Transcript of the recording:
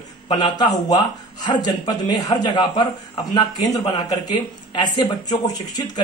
बनाता हुआ हर जनपद में हर जगह पर अपना केंद्र बना करके ऐसे बच्चों को शिक्षित।